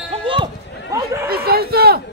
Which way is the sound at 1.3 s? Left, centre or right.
Right.